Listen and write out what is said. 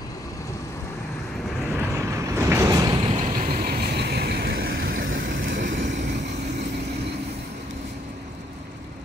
(no speech)